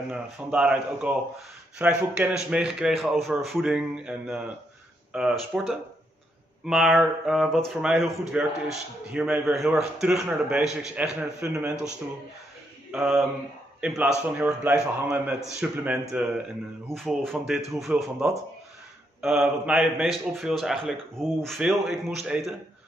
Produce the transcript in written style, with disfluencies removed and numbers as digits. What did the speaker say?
En van daaruit ook al vrij veel kennis meegekregen over voeding en sporten. Maar wat voor mij heel goed werkt, is hiermee weer heel erg terug naar de basics, echt naar de fundamentals toe. In plaats van heel erg blijven hangen met supplementen en hoeveel van dit, hoeveel van dat. Wat mij het meest opviel is eigenlijk hoeveel ik moest eten.